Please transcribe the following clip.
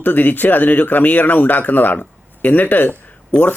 തിരിച്ച് അതിനൊരു ക്രമീകരണം ഉണ്ടാക്കുന്നതാണ്. എന്നിട്ട്.